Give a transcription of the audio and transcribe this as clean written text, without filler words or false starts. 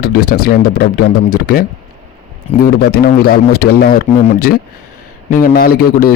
டிஸ்டன்ஸில் இந்த ப்ராப்பர்ட்டி வந்து அமைஞ்சிருக்கு. இந்த வீடு பார்த்தீங்கன்னா உங்களுக்கு ஆல்மோஸ்ட் எல்லா ஒர்க்குமே முடிஞ்சு நீங்கள் நாளைக்கே கூட.